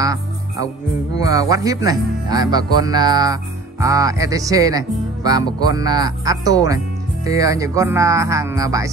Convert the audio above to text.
What Hip này, đấy, và con ETC này và một con Atto này. Thì những con hàng bãi.